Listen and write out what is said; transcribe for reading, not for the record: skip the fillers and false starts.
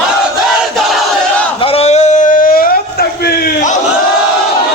নারায়ে তাকবীর।